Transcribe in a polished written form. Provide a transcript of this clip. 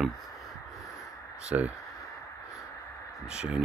So I'm showing